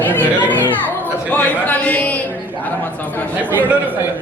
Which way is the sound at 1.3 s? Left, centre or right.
Left.